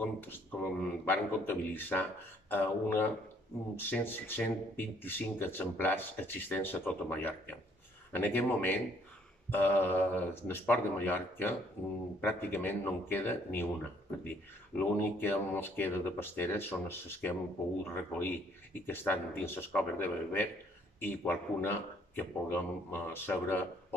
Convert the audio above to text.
Varen comptabilitzar una 125 exemplars existents a tota Mallorca. En aquest moment, en el port de Mallorca pràcticament no en queda ni una. És dir, l'únic que ens queda de pasteres són les que hem pogut recollir i que estan dins les coves de Bellver i qualcuna que puguem saber.